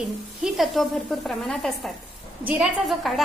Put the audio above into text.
ही तत्व भरपूर प्रमाणात असतात. जिऱ्याचा जो काढा.